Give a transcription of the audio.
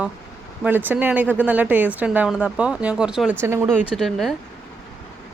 വെളിച്ചെണ്ണയാണ് ഈ കറിക്ക് നല്ല ടേസ്റ്റ് ഉണ്ടാവുന്നത്. അപ്പോൾ ഞാൻ കുറച്ച് വെളിച്ചെണ്ണയും കൂടി ഒഴിച്ചിട്ടുണ്ട്.